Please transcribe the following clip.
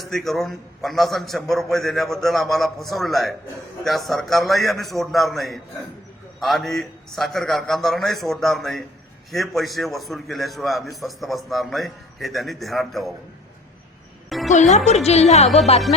करून 50 आणि 100 रुपये देण्याबद्दल आम्हाला फसवलेलं आहे. त्या सरकारलाही आम्ही सोडणार नाही आणि साखर कारखानदारांनाही सोडणार नाही. हे पैसे वसूल केल्याशिवाय आम्ही स्वस्त बसणार नाही, हे त्यांनी ध्यानात ठेवावं. कोल्हापूर जिल्हा व बातम्या.